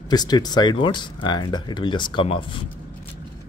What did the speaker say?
Twist it sidewards and it will just come off.